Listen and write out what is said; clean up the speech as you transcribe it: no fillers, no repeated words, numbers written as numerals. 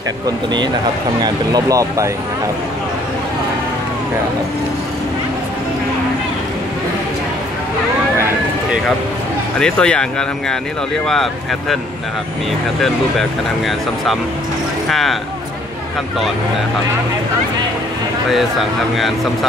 แขนกลตัวนี้นะครับทำงานเป็นรอบๆไปนะครับ แค่ครับ โอเคครับ อันนี้ตัวอย่างการทำงานที่เราเรียกว่า pattern นะครับมี pattern รูปแบบการทำงานซ้ำๆ5ขั้นตอนนะครับ ไปสั่งทำงานซ้ำๆ